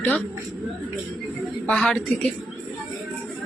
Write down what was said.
পাহাড় থেকে।